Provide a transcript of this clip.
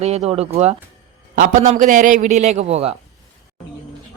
ചെയ്ത് കൊടുക്കുക. അപ്പം നമുക്ക് നേരെ വീഡിയോയിലേക്ക് പോകാം.